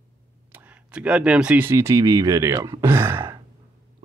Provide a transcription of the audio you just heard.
It's a goddamn CCTV video.